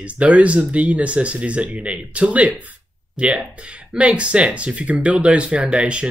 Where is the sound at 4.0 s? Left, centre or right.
Right.